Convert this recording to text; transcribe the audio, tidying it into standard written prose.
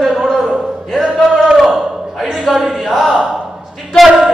ನೋಡೋರು. ಏನಂತ ನೋಡೋರು? ID card ಇದೆಯಾ, ಸ್ಟಿಕ್ಕರ್.